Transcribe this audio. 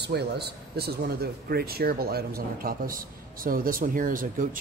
Cazuelas. This is one of the great shareable items on our tapas. So this one here is a goat